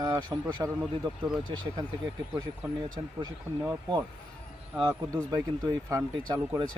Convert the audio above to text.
সম্প্রসারণ অধিদপ্তর রয়েছে, সেখান থেকে একটি প্রশিক্ষণ নিয়েছেন। প্রশিক্ষণ নেওয়ার পর কুদ্দুস ভাই কিন্তু এই ফার্মটি চালু করেছেন।